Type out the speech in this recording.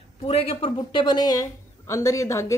पूरे के ऊपर बुट्टे बने हैं, अंदर ये धागे।